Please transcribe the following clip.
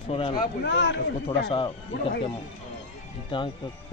सोरेन उसको थोड़ा सा करके जितना।